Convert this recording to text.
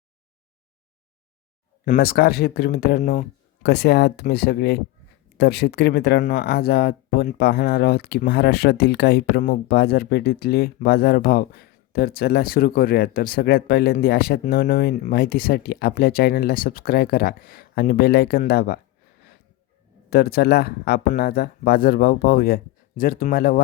नमस्कार शेतकरी मित्रांनो, कसे आहात तुम्ही सगळे? तर शेतकरी मित्रांनो, आज आपण पाहणार आहोत की महाराष्ट्रातील काही प्रमुख बाजारपेठेतले बाजारभाव. तर चला सुरू करूया. तर सगळ्यात पहिल्यांदा अशाच नवनवीन माहितीसाठी आपल्या चॅनलला सबस्क्राईब करा आणि बेल आयकन दाबा. तर चला आपण आता बाजारभाव पाहूया. जर तुम्हाला.